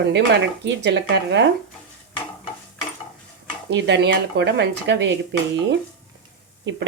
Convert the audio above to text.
మనకి జీలకర్ర, ఈ ధనియాలు కూడా మంచిగా వేగిపోయి. ఇప్పుడు.